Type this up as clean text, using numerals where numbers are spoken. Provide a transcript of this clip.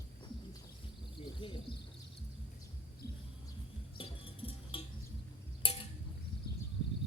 นี่คือ